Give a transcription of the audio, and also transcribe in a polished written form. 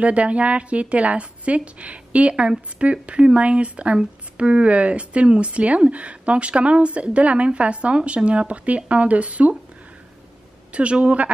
Le derrière qui est élastique et un petit peu plus mince, un petit peu style mousseline. Donc je commence de la même façon, je vais venir le porter en dessous, toujours